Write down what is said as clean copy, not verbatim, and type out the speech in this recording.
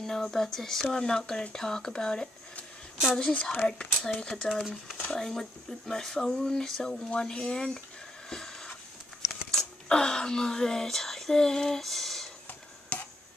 Know about this, so I'm not going to talk about it. Now this is hard to play because I'm playing with my phone, so one hand. Move it like this.